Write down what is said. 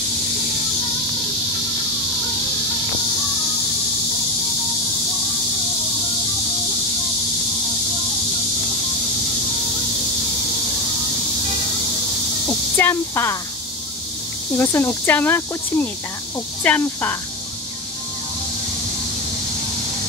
옥잠화. 이것은 옥잠화 꽃입니다. 옥잠화.